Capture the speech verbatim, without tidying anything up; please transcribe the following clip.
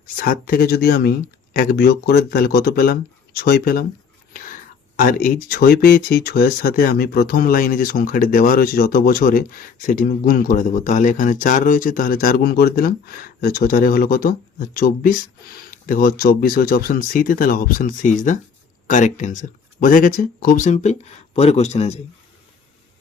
সাত থেকে যদি আমি এক বিয়োগ করে দিই, তাহলে কত পেলাম? ছয় পেলাম। আর এই ছয় পেয়েছি, এই ছয়ের সাথে আমি প্রথম লাইনে যে সংখ্যাটি দেওয়া রয়েছে যত বছরে, সেটি আমি গুণ করে দেবো। তাহলে এখানে চার রয়েছে, তাহলে চার গুণ করে দিলাম, তাহলে ছ চারে হলো কত? চব্বিশ। দেখো, চব্বিশ হয়েছে অপশান সিতে, তাহলে option C is the correct answer. বোঝা গেছে? খুব সিম্পল। পরে কোশ্চেনে যাই।